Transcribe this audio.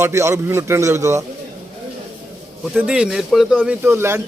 আরও বিভিন্ন ট্রেনে যাবে দাদা। প্রতিদিন। এরপরে তো আমি তো ল্যান্ড।